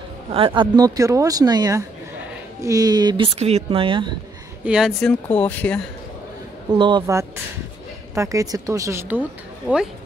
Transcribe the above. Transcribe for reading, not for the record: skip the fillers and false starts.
Одно пирожное и бисквитное, и один кофе. Ловат. Так, эти тоже ждут. Ой.